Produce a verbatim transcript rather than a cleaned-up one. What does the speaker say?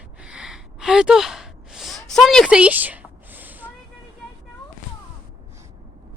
Ale to... Sam nie chcę iść.